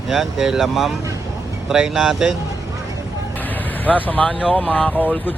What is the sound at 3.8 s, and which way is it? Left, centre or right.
Speech, left.